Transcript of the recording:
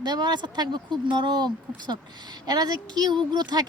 ব্যবহার আচার থাকবে খুব নরম, খুব সফট। এরা যে কি উগ্র থাকে।